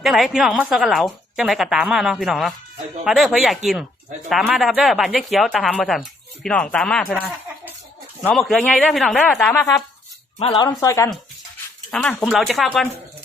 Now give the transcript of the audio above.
จังไหนพี่น้องมาซอยกันเหลาจังไหนก็ตามมาเนาะพี่น้องเนาะ มาเด้อเพื่ออยากกิน ตามมานะครับเด้อบ้านยายเขียวตาหำบ่สั่นพี่น้องตามมาเพื่อนนะ น้องมะเขือไงเด้อพี่น้องเด้อตามมาครับ มาเหลาน้ำซอยกัน มามาผมเหลาจะข้าวก่อน